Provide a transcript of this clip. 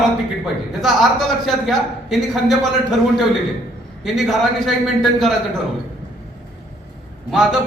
Ticket पाहिजे. याचा अर्थ लक्षात घ्या, यांनी खांदेपालट ठरवून ठेवलेले, यांनी घराणेशाही मेंटेन करायचं ठरवलं. माझं.